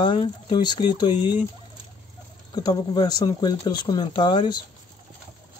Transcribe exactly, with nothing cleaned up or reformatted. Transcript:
Tem um inscrito aí que eu tava conversando com ele pelos comentários.